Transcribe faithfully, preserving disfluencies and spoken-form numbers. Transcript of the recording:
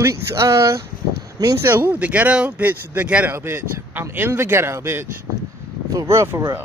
Uh, meme said, ooh, the ghetto, bitch, the ghetto, bitch. I'm in the ghetto, bitch. For real, for real.